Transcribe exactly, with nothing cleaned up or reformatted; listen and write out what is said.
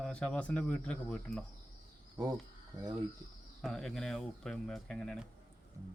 ഷബാസിന്റെ വീട്ടിലൊക്കെ പോയിട്ടുണ്ടോ? ഓ, കുറേ പോയിട്ട്. ആ, എങ്ങനെയാണ് ഉപ്പയും ഉമ്മയൊക്കെ എങ്ങനെയാണ്?